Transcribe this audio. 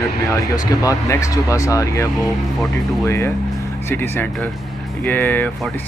में आ रही है। उसके बाद नेक्स्ट जो बस आ रही है वो 42A है सिटी सेंटर। ये 46।